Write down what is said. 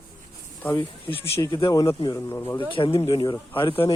Tabii hiçbir şekilde oynatmıyorum normalde. Kendim dönüyorum. Harita ne?